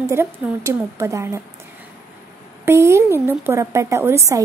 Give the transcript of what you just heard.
130 ആണ്. പിയിൽ നിന്നും പുറപ്പെട്ട ഒരു